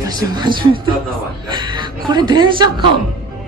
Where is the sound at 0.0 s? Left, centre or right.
Centre.